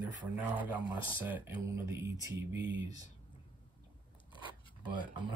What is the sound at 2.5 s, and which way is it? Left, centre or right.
Speech, right.